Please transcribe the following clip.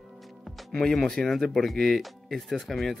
Muy emocionante porque estas camionetas